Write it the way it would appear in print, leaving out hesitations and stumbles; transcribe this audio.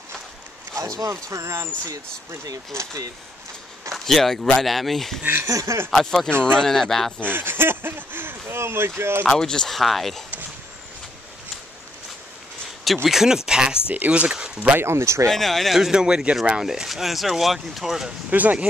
I just want to turn around and see it sprinting at full speed. Yeah, like right at me. I'd fucking run in that bathroom. Oh my god. I would just hide. Dude, we couldn't have passed it. It was like right on the trail. I know, I know. There's no way to get around it. And it started walking toward us. There's like, hey.